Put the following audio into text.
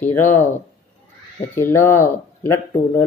ર, પછી લ, લટ્ટુ.